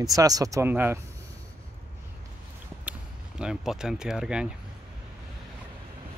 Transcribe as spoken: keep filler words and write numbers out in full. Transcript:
Mint száz hatvannál. Nagyon patent járgány.